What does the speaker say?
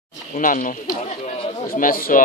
Un anno. Ho smesso.